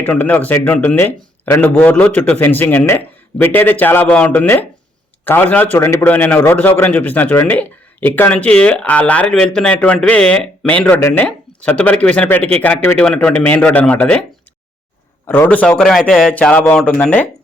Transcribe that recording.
ఉంటుంది, ఒక షెడ్ ఉంటుంది, 2 బోర్లు, చుట్టూ ఫెన్సింగ్ అండి. బిట్ అయితే చాలా బాగుంటుంది. కావాల్సిన వాళ్ళు చూడండి. ఇప్పుడు నేను రోడ్డు సౌకర్యం చూపిస్తున్నా చూడండి. ఇక్కడ నుంచి ఆ లారీలు వెళ్తున్నటువంటివి మెయిన్ రోడ్ అండి. సత్తుపల్లికి విస్సన్నపేటకి కనెక్టివిటీ ఉన్నటువంటి మెయిన్ రోడ్ అనమాట అది. రోడ్డు సౌకర్యం అయితే చాలా బాగుంటుందండి.